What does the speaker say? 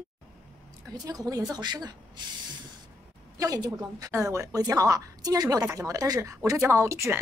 感觉今天口红的颜色好深啊，妖眼睛会妆。我的睫毛啊，今天是没有戴假睫毛的，但是我这个睫毛一卷。